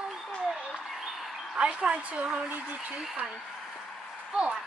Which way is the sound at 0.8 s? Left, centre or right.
Centre.